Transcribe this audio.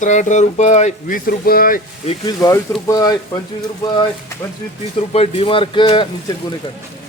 17, 18 रुपये, 20 रुपये, 21, 22 रुपये, 25 रुपये, 25, 30 रुपये, डी मार्क नीचे गुन्हे.